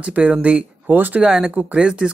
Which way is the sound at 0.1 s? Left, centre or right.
Right.